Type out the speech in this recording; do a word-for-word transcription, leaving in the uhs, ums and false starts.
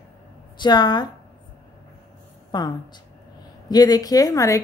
चार, पाँच। ये देखिए हमारे।